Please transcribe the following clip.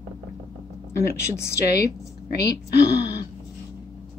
And it should stay, right?